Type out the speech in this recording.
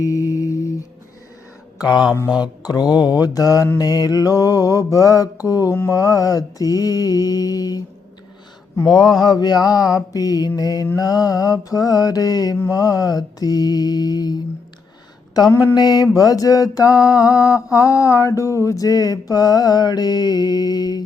કામ ક્રોધને લોભ કુમતી, મોહ વ્યાપીને ન ફરે મતી. તમને ભજતા આડું જે પડે.